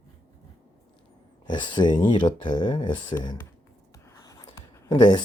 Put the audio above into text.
SN이 이렇대. SN. 근데